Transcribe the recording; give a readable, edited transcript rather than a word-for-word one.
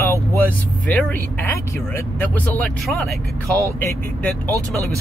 Was very accurate, that was electronic, that ultimately was